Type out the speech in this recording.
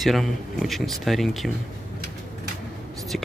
Очень стареньким.